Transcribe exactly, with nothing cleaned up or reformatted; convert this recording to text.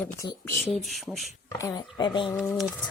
Bir, bir şey düşmüş. Evet, bebeğimin yırtığı.